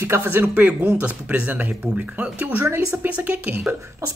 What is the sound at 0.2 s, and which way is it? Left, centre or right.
Speech, right.